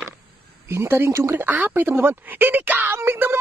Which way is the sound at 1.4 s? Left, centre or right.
Right.